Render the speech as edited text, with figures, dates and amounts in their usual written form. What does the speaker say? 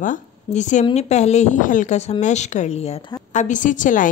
जिसे हमने पहले ही हल्का सा मैश कर लिया था। अब इसे चलाएं।